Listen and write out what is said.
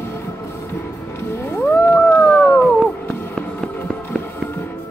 Woo!